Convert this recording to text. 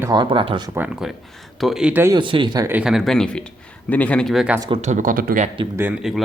হওয়ার পর 1800 পয়েন্ট করে। তো এটাই হচ্ছে এখানের বেনিফিট। দেন এখানে কীভাবে কাজ করতে হবে, কতটুকু অ্যাক্টিভ দেন, এগুলো।